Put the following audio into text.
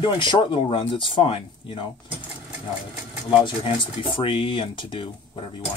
Doing short little runs, it's fine, you know. It allows your hands to be free and to do whatever you want.